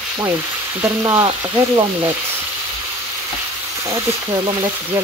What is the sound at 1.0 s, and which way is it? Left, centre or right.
Speech, centre.